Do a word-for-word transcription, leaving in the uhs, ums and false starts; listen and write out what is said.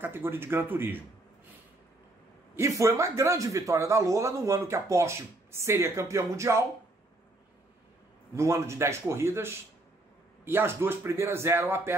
Categoria de Gran Turismo. E foi uma grande vitória da Lola num ano que a Porsche seria campeã mundial, no ano de dez corridas, e as duas primeiras eram a